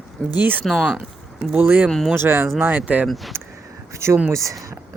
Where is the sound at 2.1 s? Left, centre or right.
Right.